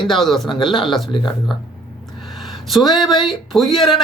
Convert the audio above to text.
5வது வசனங்களில் அல்லாஹ் சொல்லி காட்டுகிறான். சுஹைபை பொய்யரென